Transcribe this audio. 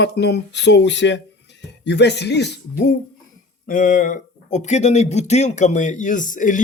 Томатному соусі. І весь ліс був обкиданий бутилками із.